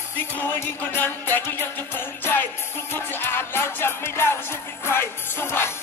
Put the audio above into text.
นี่กลัวยิ่งกว่านั้นแต่ก็ยังจะฝืนใจคุณก็จะอ่านแล้วจำไม่ได้ว่าฉันเป็นใครสวัสดี